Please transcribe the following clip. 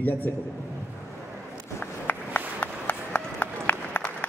Bilatzeko.